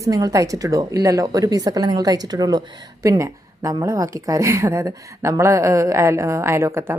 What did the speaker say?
നിങ്ങൾ തയ്ച്ചിട്ടിടുമോ? ഇല്ലല്ലോ, ഒരു പീസൊക്കെ നിങ്ങൾ തയ്ച്ചിട്ടിടുള്ളൂ. പിന്നെ നമ്മളെ ബാക്കിക്കാർ, അതായത് നമ്മളെ അയൽവക്കത്തെ.